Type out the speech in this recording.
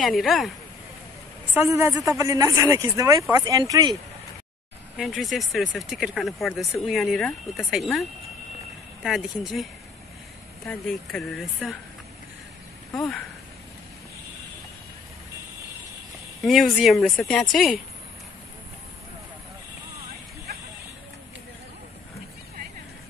यहाँनिर। सन्जु दाजु तपाईँले नजारा खिच्नुभयो first entry. Entry चाहिँ यस्तो रहेछ, टिकट काट्नु पर्दछ उ यहाँनिर उता साइडमा, त्यहाँदेखि चाहिँ त्यहाँ लेकहरू रहेछ हो, म्युजियम रहेछ त्यहाँ चाहिँ।